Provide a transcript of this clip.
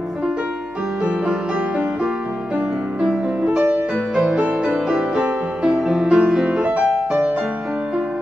(no speech)